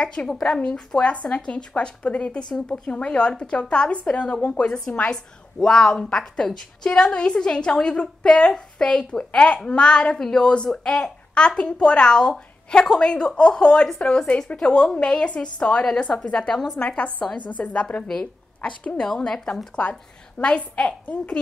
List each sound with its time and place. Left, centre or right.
0.0 s a woman's voice: centre
5.1 s a child's voice: centre
16.7 s a woman's voice: left
18.9 s a child's voice: centre
19.7 s a woman's voice: left